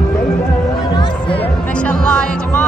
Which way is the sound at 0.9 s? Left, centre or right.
Centre.